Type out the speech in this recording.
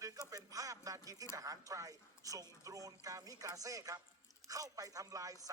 หนึ่งก็เป็นภาพนาทีที่ทหารไทยส่งโดรนกามิกาเซ่ครับ เข้าไปทำลาย